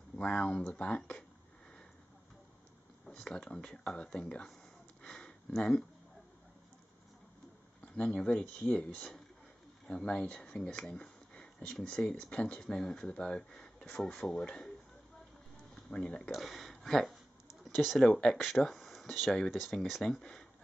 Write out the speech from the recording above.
Round the back, slide it onto your other finger, and then you're ready to use your made finger sling. As you can see, there's plenty of movement for the bow to fall forward when you let go. Okay, just a little extra to show you with this finger sling.